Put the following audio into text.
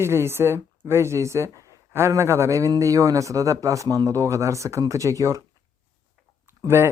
Vejle ise her ne kadar evinde iyi oynasa da deplasmanda da o kadar sıkıntı çekiyor. Ve